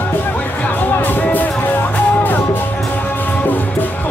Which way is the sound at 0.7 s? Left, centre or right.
Left.